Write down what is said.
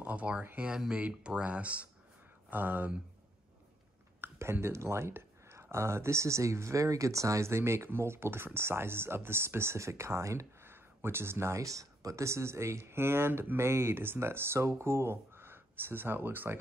Of our handmade brass pendant light. This is a very good size. They make multiple different sizes of the specific kind, which is nice. But this is a handmade. Isn't that so cool? This is how it looks like.